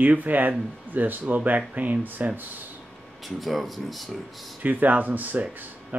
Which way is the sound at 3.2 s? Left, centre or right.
Centre.